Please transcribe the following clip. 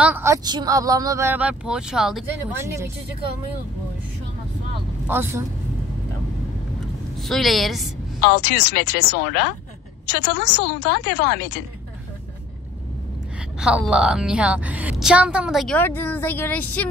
An açım, ablamla beraber poğaça aldık. Poğaça Zeynep annem yiyeceğiz. içecek almayı unutmuş. Şu olmaz, su aldım. Olsun. Tamam. Suyla yeriz. 600 metre sonra çatalın solundan devam edin. Allah'ım ya. Çantamı da gördüğünüze göre şimdi